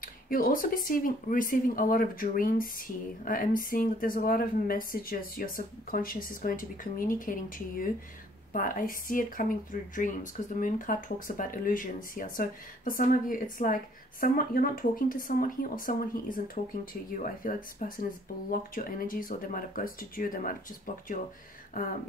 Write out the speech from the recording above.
You'll also be receiving a lot of dreams here. I am seeing that there's a lot of messages your subconscious is going to be communicating to you, but I see it coming through dreams because the moon card talks about illusions here. So for some of you, it's like someone, you're not talking to someone here, or someone here isn't talking to you. I feel like this person has blocked your energies, or they might have ghosted you, they might have just blocked your